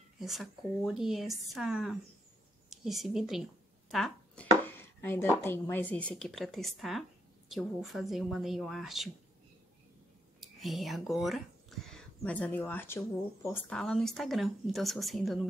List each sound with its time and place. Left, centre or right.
0.2 s speech: centre
3.9 s a sound: centre
5.4 s speech: centre
10.4 s speech: centre